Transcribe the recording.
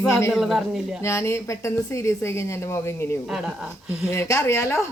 എന്നുള്ളത് അറിഞ്ഞില്ല. ഞാൻ പെട്ടെന്ന് സീരിയസ് ആയി കഴിഞ്ഞാൽ എന്റെ മുഖം ഇങ്ങനെയാവും, നിനക്കറിയാലോ.